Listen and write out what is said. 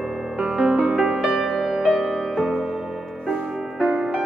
(no speech)